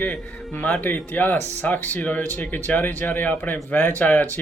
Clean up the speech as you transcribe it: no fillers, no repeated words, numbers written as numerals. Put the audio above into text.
માટે ઇતિહાસ સાક્ષી રહ્યો છે કે જ્યારે જ્યારે આપણે વહેંચાયા છીએ.